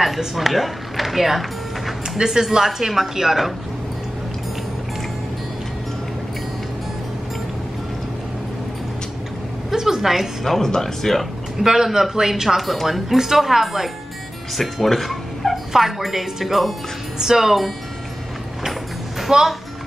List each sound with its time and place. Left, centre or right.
0.5 s speech: centre
2.1 s speech: centre
9.7 s a sound: centre
10.4 s speech: centre
11.6 s speech: centre
14.6 s speech: centre
15.7 s speech: centre
17.2 s speech: centre
17.5 s speech: centre
19.2 s speech: centre